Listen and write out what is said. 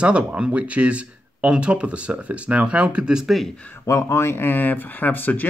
Other one, which is on top of the surface. Now, how could this be? Well, I have suggested